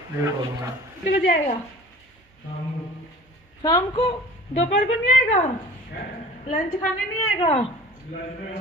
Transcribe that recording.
कितने बजे आएगा? शाम को? दोपहर को नहीं आएगा? लंच खाने नहीं आएगा?